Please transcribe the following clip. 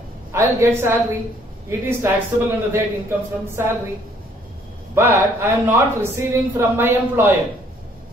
I will get salary. It is taxable under that income from salary. But I am not receiving from my employer.